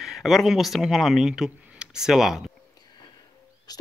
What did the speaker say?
Agora eu vou mostrar um rolamento selado. Estou